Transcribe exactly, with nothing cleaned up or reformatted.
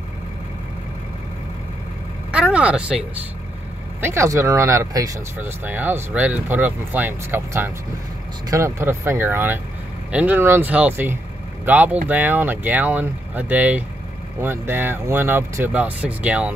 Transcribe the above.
I don't know how to say this. I think I was gonna run out of patience for this thing. I was ready to put it up in flames a couple times. Just couldn't put a finger on it. Engine runs healthy. Gobbled down a gallon a day. Went down, went up to about six gallons.